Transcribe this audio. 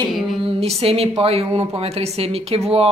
I semi, poi uno può mettere i semi che vuole.